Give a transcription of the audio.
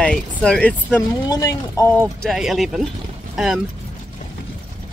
So it's the morning of day 11.